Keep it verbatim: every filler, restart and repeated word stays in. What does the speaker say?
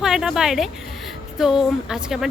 হয় না বাইরে। তো আজকে আমার।